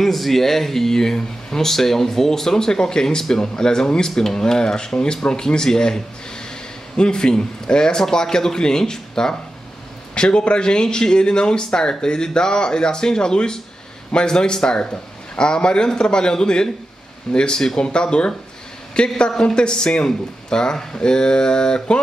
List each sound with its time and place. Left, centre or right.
0.0 s speech: centre; by 22.0 s left